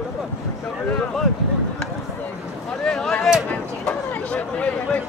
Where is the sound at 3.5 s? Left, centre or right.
Left.